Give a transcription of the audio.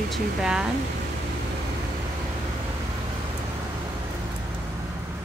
Too bad.